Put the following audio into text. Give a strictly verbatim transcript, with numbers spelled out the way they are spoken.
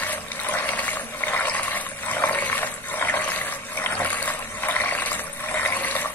(no speech)